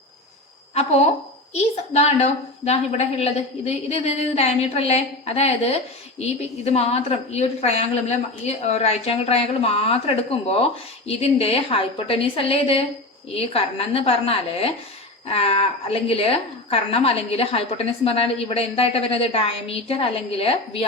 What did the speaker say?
അപ്പോ ഈ ഇതാണ്ടോ, ഇതാ ഇവിടെ ഉള്ളത്, ഇത് ഇത് ഇത് ഡയമീറ്റർ അല്ലേ? അതായത് ഇത് മാത്രം, ഈ ഒരു ട്രയാങ്കിൾ, ഈ right angle triangle മാത്രം എടുക്കുമ്പോൾ ഇതിന്റെ ഹൈപ്പോട്ടന്യൂസ് അല്ലേ ഇത്? ഈ കർണം എന്ന് പറഞ്ഞാല്, അല്ലെങ്കിൽ കർണം അല്ലെങ്കിൽ ഹൈപ്പോട്ടന്യൂസ് എന്ന് പറഞ്ഞാൽ ഇവിടെ എന്തായിട്ടാണ് വരുന്നത്? ഡയമീറ്റർ അല്ലെങ്കിൽ.